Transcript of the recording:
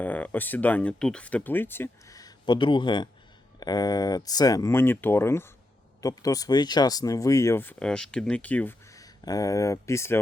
осідання тут в теплиці. По-друге, це моніторинг, тобто своєчасний вияв шкідників після.